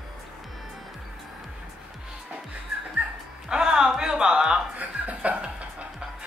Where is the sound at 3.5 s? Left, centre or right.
Centre.